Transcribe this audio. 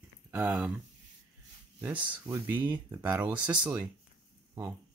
This would be the Battle of Sicily. Well,